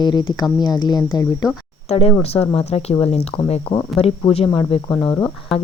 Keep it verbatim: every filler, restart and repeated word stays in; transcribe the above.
ಈ ರೀತಿ ಕಮ್ಮಿ ಆಗಲಿ ಅಂತ ಹೇಳ್ಬಿಟ್ಟು. ತಡೆ ಹೊಡ್ಸೋರು ಮಾತ್ರ ಕ್ಯೂವಲ್ಲಿ ನಿಂತ್ಕೊಬೇಕು. ಬರೀ ಪೂಜೆ ಮಾಡಬೇಕು ಅನ್ನೋರು ಹಾಗೆ.